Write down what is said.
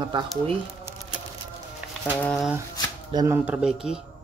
Mengetahui dan memperbaiki.